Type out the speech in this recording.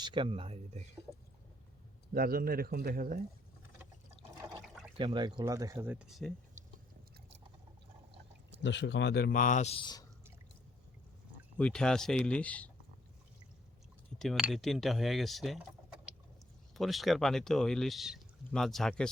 পরিষ্কার না, এই দেখেন, যার জন্য এরকম দেখা যায়, ক্যামেরায় ঘোলা দেখা যাইতেছে। দর্শক, আমাদের মাছ উঠা আছে, ইলিশ ইতিমধ্যে তিনটা হয়ে গেছে। পরিষ্কার পানি তো ইলিশ মাছ ঝাঁকে।